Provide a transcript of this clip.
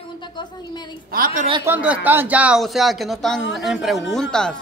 Pregunta cosas y me distrae. Ah, pero es cuando están ya, o sea, que no están en preguntas.